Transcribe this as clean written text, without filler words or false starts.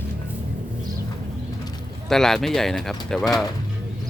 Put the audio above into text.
ตลาดไม่ใหญ่นะครับ แต่ว่า